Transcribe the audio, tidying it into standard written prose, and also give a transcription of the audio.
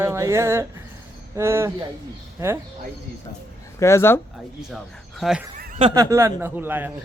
હે? કયા સાહેબ? આઈજી સાહેબ. અલા, નવું લાયા.